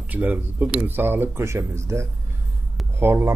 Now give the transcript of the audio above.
Takipçilerimiz, bugün sağlık köşemizde horlama.